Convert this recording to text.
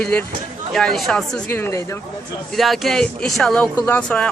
Yani şanssız günümdeydim. Bir dahakine inşallah okuldan sonra.